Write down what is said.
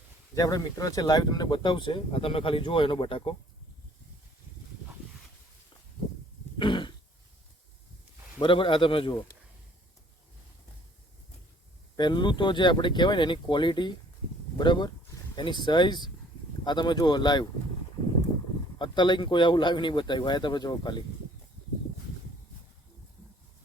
જે આપણા મિત્ર છે લાઈવ તમને બતાવશે. આ તમે ખાલી જુઓ એનો બટાકો, બરાબર? આ તમે જુઓ, પહેલું તો જે આપણે કહેવાય ને એની ક્વોલિટી, બરાબર, એની સાઇઝ આ તમે જુઓ લાઈવ. અત્યારે લઈને કોઈ આવું લાઈવ નહીં બતાવ્યું. આ તમે જુઓ ખાલી.